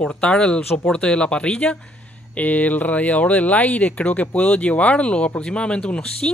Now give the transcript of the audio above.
Cortar el soporte de la parrilla. El radiador del aire creo que puedo llevarlo aproximadamente unos